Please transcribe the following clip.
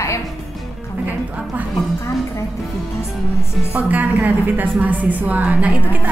PKM itu apa? Pekan Kreativitas Mahasiswa. Pekan Kreativitas Mahasiswa. Nah, itu kita